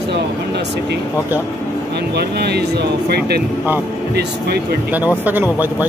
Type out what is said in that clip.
Honda City. Okay. And Verna is 510. It is 520. Then Volkswagen.